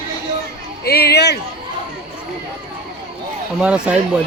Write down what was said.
અમારા સાહેબ.